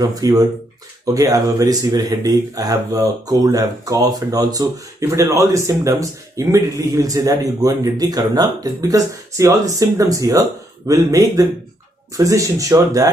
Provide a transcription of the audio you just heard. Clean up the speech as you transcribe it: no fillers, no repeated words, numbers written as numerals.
From fever. Okay, I have a very severe headache, I have a cold, I have cough, and also if you tell all these symptoms, immediately he will say that you go and get the corona test, because see, all the symptoms here will make the physician sure that.